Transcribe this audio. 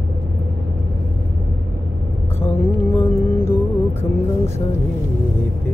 강원도 금강산이.